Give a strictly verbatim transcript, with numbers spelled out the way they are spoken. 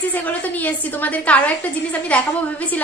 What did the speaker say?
সেগুলো তো নিয়ে এসেছি, তোমাদেরকে আরো একটা জিনিস আমি দেখাবো ভেবেছিলাম।